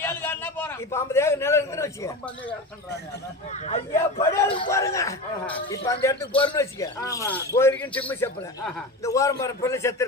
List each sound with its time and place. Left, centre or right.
0.0 s a man's voice: centre
3.5 s speech: left
4.2 s a man's voice: centre